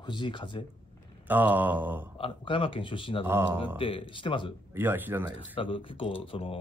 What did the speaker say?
藤井風。ああ、岡山県出身だと思うんですけど、知ってます？いや、知らないです。だから結構その。